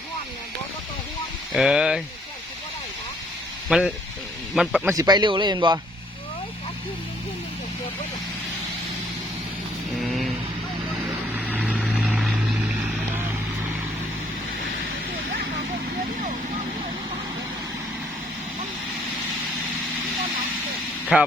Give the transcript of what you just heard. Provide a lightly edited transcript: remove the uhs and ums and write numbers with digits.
ฮ้อนเนี่ยบ่ต้องห่วง เอ้ย มันสิไปเร็วเลยแม่นบ่ โอ้ย กัดขึ้นมันขึ้นมันก็เกือบเบิดละ ครับ